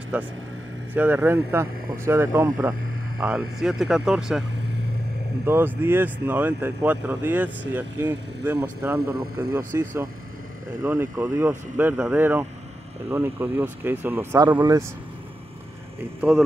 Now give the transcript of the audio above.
Sea de renta o sea de compra, al 714-210-9410. Y aquí demostrando lo que Dios hizo, el único Dios verdadero, el único Dios que hizo los árboles y todo.